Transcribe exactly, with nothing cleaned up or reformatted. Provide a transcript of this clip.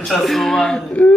Su madre.